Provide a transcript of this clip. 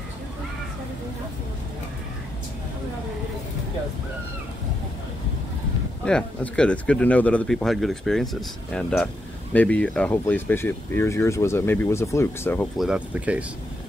Yeah, that's good. It's good to know that other people had good experiences, and maybe, hopefully, especially if yours was a, maybe was a fluke. So hopefully that's the case.